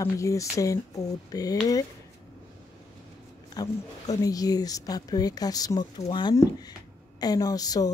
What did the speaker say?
I'm using Oldbay. I'm gonna use paprika smoked one and also